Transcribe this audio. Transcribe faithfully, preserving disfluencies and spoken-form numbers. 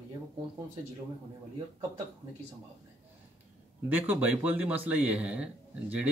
है वो कौन कौन से जिलों में होने वाली है और कब तक होने की संभावना है? देखो, बाईपोल दी मसला ये है, जेह्ड़े।